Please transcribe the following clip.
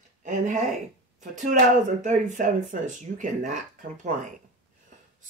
And hey, for $2.37, you cannot complain.